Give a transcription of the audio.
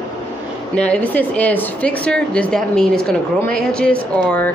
Now, if it says edge fixer, does that mean it's going to grow my edges, or